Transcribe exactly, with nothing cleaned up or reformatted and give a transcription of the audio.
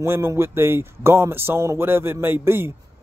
Women with their garments on or whatever it may be.